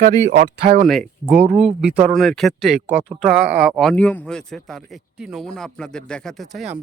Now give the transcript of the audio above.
সরকারি অর্থায়নে গরু বিতরণের ক্ষেত্রে কতটা অনিয়ম হয়েছে তার একটি নমুনা আপনাদের দেখাতে চাই।